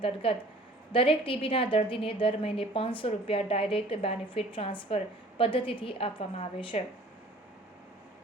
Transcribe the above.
અંતર્ગત દરેક ટીબીના દર્દીને દર મહિને 500 રૂપિયા direct benefit transfer પદ્ધતિથી આપવામાં આવે છે.